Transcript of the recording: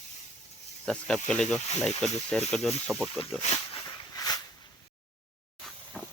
Subscribe કરી લેજો, like કરજો, શેર કરજો અને સપોર્ટ કરજો.